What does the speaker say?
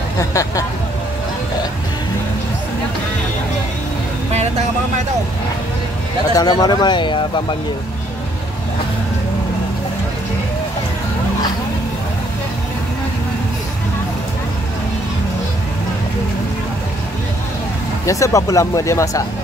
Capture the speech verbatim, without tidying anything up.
Mai datang ramai-ramai tau. Datang ramai-ramai abang panggil. Biasa berapa lama dia masak?